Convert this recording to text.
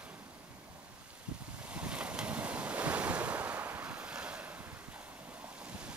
(no speech)